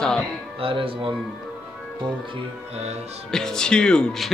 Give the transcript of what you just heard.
Top. That is one bulky ass. It's huge.